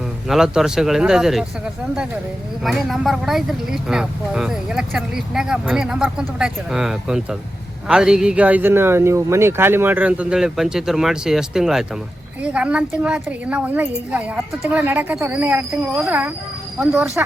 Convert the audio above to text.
40 ವರ್ಷಗಳಿಂದ ಇದೆ ರೀ. ವರ್ಷಗಳಿಂದ ಇದೇವ್ರಿ. ಈ ಮನೆ ನಂಬರ್ ಕೂಡ ಐತ್ರಿ ಲಿಸ್ಟ್ನ್ಯಾಗ, ಎಲೆಕ್ಷನ್ ಲಿಸ್ಟ್ನ್ಯಾಗ ಮನೆ ನಂಬರ್ ಕುಂತ ಬಿಟ್ಟೈತಿ. ಹಾಂ, ಕುಂತದ. ಆದ್ರೆ ಈಗ ಇದನ್ನ ನೀವು ಮನೆ ಖಾಲಿ ಮಾಡ್ರಿ ಅಂತಂದೇಳಿ ಪಂಚಾಯತ್ ಮಾಡಿಸಿ ಎಷ್ಟು ತಿಂಗಳಾಯ್ತಮ್ಮ? ಈಗ 11 ತಿಂಗಳು ಆತ್ರಿ. ಇನ್ನ ಈಗ 10 ತಿಂಗಳು ನಡಕತ್ತವ್ರಿ. ಇನ್ನ 2 ತಿಂಗಳು ಹೋದ್ರ ಒಂದು ವರ್ಷ.